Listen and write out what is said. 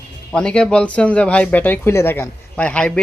অনেকে বলছেন যে ভাই ব্যাটারি খুলে দেখেন, ভাই হাইব্রিড।